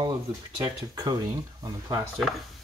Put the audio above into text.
All of the protective coating on the plastic.